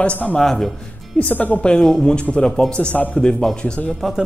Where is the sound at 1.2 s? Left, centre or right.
Left.